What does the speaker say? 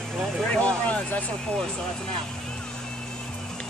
Three home runs. That's our four, so that's an out.